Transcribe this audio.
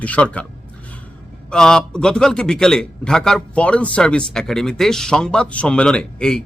সরকার। গতকালকে বিকেলে ঢাকার ফরেন সার্ভিস একাডেমিতে সংবাদ সম্মেলনে এই